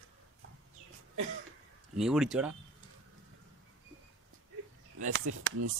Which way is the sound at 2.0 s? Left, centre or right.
Centre.